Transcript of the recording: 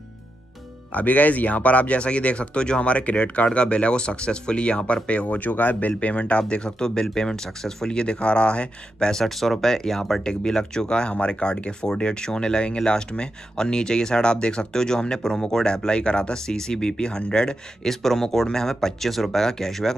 अभी गाइज यहाँ पर आप जैसा कि देख सकते हो जो हमारे क्रेडिट कार्ड का बिल है वो सक्सेसफुली यहाँ पर पे हो चुका है। बिल पेमेंट आप देख सकते हो, bill payment successful ये दिखा रहा है 6500 रुपये। यहाँ पर टिक भी लग चुका है। हमारे कार्ड के 4 डेट शो होने लगेंगे लास्ट में। और नीचे की साइड आप देख सकते हो जो हमने promo code apply करा था CCBP 100, इस प्रोमो कोड में हमें 25 रुपये का कैशबैक।